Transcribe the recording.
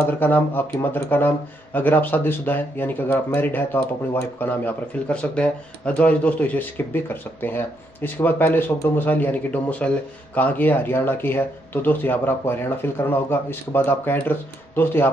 Father का नाम, आपकी मदर का नाम, अगर आप शादीशुदा हैं यानी कि अगर आप मैरिड हैं तो आप अपनी वाइफ का नाम यहाँ पर फिल कर सकते हैं, अदरवाइज दोस्तों इसे स्किप भी कर सकते हैं। इसके बाद palace of domicile यानी कि डोमिसाइल कहाँ की है, हरियाणा की है, तो दोस्तों यहाँ पर आपको हरियाणा फिल करना होगा। इसके बाद आपका एड्रेस, दोस्तों यहाँ।